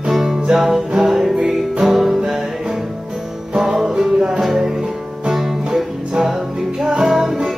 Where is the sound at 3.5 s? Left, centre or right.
Centre.